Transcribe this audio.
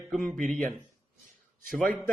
பிரியன். சுவைத்த.